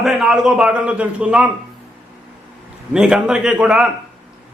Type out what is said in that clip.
54వ భాగంలో తెలుసుకుందాం. మీకందరికీ కూడా.